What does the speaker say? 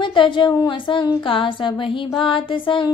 तजहु असंका सबहि बात संग।